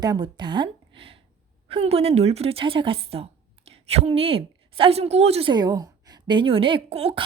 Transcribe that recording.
못한 흥부는 놀부를 찾아갔어. 형님, 쌀 좀 구워주세요. 내년에 꼭.